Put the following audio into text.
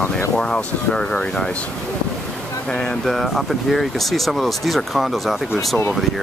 There. Oarhouse is very, very nice. And up in here, you can see some of those. These are condos I think we've sold over the years.